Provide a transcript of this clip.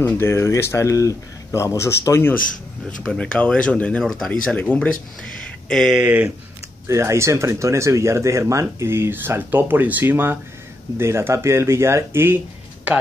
Donde hoy están los famosos Toños, el supermercado ese, donde venden hortalizas, legumbres. Ahí se enfrentó en ese billar de Germán y saltó por encima de la tapia del billar y